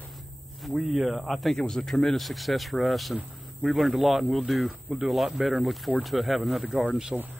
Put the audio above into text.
I think it was a tremendous success for us, and we learned a lot, and we'll do a lot better and look forward to having another garden. So